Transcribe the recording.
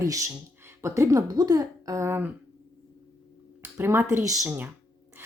Рішень. Потрібно буде приймати рішення.